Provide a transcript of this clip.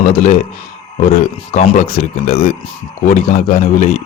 ஒரு காம்ப்ளெக்ஸ் இருக்கின்றது. கோடிக்கணக்கான விலை.